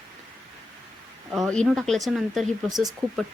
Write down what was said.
Eno टाकल्याच्या नंतर ही process खूप.